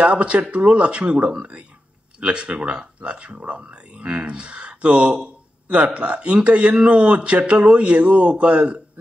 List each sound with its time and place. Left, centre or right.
0.0 s speech: right